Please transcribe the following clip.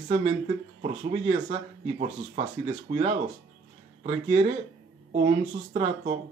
Precisamente por su belleza y por sus fáciles cuidados. Requiere un sustrato.